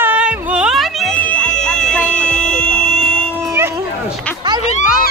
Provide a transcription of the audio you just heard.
Morning.